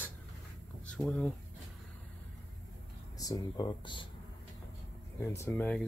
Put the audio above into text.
As well. Some books and some magazines.